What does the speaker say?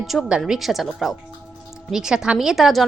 যোগ দেন রিকশা চালকরাও। রিকশা থামিয়ে তারা।